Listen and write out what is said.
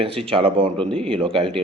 చాలా బాగుంటుంది ఈ లొకాలిటీ.